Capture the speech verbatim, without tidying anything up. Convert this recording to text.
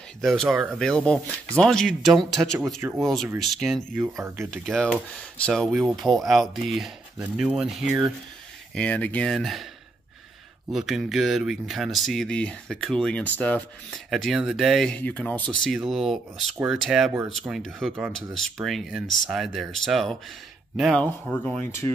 Those are available. As long as you don't touch it with your oils of your skin, you are good to go. So we will pull out the, the new one here. And again, looking good. We can kind of see the, the cooling and stuff. At the end of the day, you can also see the little square tab where it's going to hook onto the spring inside there. So now we're going to